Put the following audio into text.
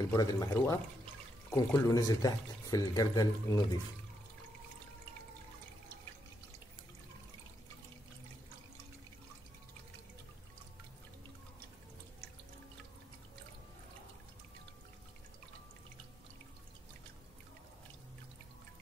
البرد المحروقة يكون كله نزل تحت في الجردل النظيف.